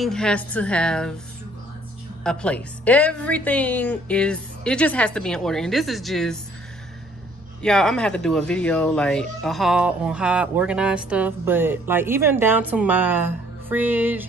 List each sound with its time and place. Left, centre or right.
0.0 s speech: centre
2.2 s speech: centre
7.6 s speech: centre